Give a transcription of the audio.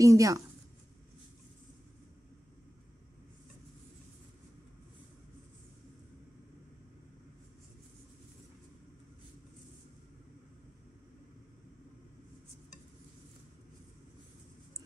定调。